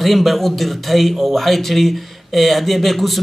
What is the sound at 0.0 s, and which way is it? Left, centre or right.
Speech, centre.